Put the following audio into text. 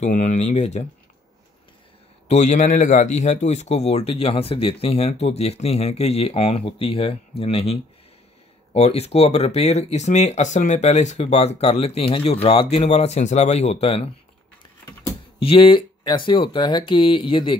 तो उन्होंने नहीं भेजा। तो ये मैंने लगा दी है, तो इसको वोल्टेज यहाँ से देते हैं तो देखते हैं कि ये ऑन होती है या नहीं। और इसको अब रिपेयर, इसमें असल में पहले इस पर बात कर लेते हैं। जो रात दिन वाला सिलसिला भाई होता है ना, ये ऐसे होता है कि ये।